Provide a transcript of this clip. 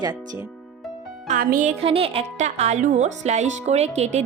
যাচ্ছে। আমি এখানে একটা আলুও স্লাইস করে কেটে।